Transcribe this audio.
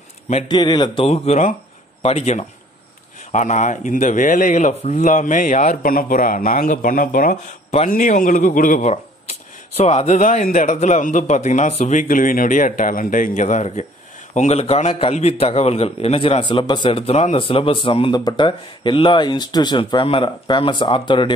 மெட்டீரியலை தொகுக்கிறோம், படிக்கணும். ஆனால் இந்த வேலைகளை ஃபுல்லாமே யார் பண்ண போகிறா? நாங்கள் பண்ண போகிறோம், பண்ணி உங்களுக்கு கொடுக்க போகிறோம். ஸோ அதுதான் இந்த இடத்துல வந்து பார்த்தீங்கன்னா சுபிக்குழுவினுடைய டேலண்ட்டே இங்கே தான் இருக்குது. உங்களுக்கான கல்வி தகவல்கள் என்ன செய்யறோம், சிலபஸ் எடுத்துறோம். அந்த சிலபஸ் சம்மந்தப்பட்ட எல்லா இன்ஸ்டிடியூஷன் ஃபேமஸ் ஆத்தருடைய.